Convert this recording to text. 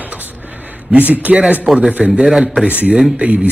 Ni siquiera es por defender al presidente y